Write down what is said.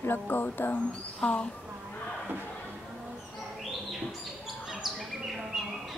The Golden Hour.